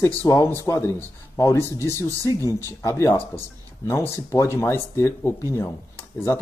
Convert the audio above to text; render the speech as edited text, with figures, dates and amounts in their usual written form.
Sexual nos quadrinhos. Maurício disse o seguinte, abre aspas, não se pode mais ter opinião.